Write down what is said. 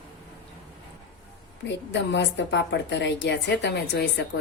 એકદમ મસ્ત પાપડ તરાઈ ગયા છે, તમે જોઈ શકો.